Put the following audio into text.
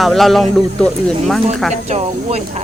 เราลองดูตัวอื่นมั่งค่ะ กระจอกเว้ย